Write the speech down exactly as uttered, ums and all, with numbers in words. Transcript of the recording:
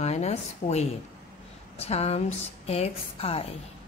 Minus weight times xi.